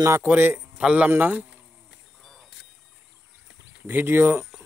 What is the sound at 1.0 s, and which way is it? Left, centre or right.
Speech, right.